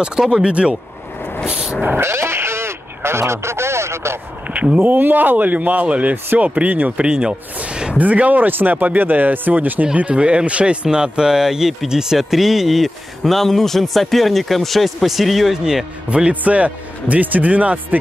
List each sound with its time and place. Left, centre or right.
0.0 s speech: centre
1.4 s vehicle: centre
2.0 s speech: right
4.7 s speech: right; by 15.6 s centre
16.1 s speech: right